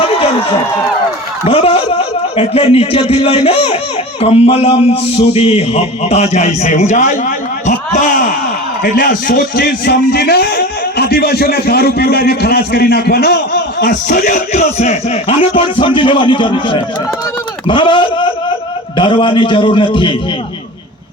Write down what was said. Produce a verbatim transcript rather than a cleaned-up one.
જરૂર છે, બરાબર? એટલે નીચેથી લઈને કમલમ સુધી હપ્તા જાય છે. હું જાય હપ્તા. એટલે આ સોચી સમજીને આદિવાસીઓને દારૂ પીવડાવીને ખલાસ કરી નાખવાનો આ ષડયંત્ર છે. આને પણ સમજી લેવાની જરૂર છે, બરાબર? ડરવાની જરૂર નથી.